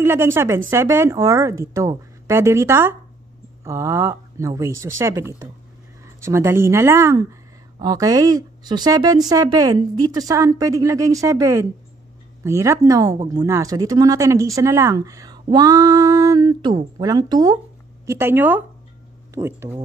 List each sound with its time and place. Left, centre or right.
0.0 s speech: centre